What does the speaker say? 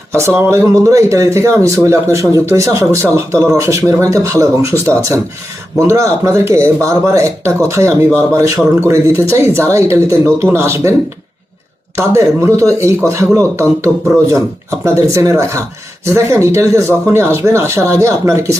আসসালামু আলাইকুম বন্ধুরা, ইটালি থেকে আমি সুবিল আপনার সঙ্গে যুক্ত হয়েছি। আশা করছি আল্লাহ তাআলার অশেষ মেহরবানিতে ভালো এবং সুস্থ আছেন। বন্ধুরা, আপনাদেরকে বারবার একটা কথাই আমি বারবার স্মরণ করে দিতে চাই, যারা ইটালিতে নতুন আসবেন তাদের মূলত এই কথাগুলো অত্যন্ত প্রয়োজন আপনাদের জেনে রাখা। যে দেখেন, ইটালিতে যখনই আসবেন, আসার আগে আপনার কিছু